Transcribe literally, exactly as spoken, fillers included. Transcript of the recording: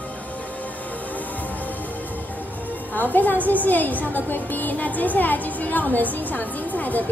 好，非常谢谢以上的贵宾。那接下来继续让我们欣赏精彩的。